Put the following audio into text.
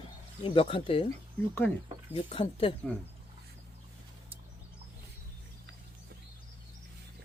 이 몇 칸대예요? 6칸이요. 6칸대. 응.